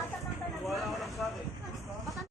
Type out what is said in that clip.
Wala ko lang sa akin.